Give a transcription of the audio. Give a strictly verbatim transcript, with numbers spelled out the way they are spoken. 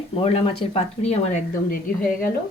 মোরলা মাছের পাতুরি আমার একদম রেডি হয়ে গেল।